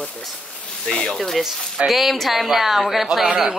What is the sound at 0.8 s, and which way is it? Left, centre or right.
Speech, centre.